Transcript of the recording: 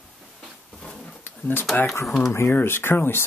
And this back room here is currently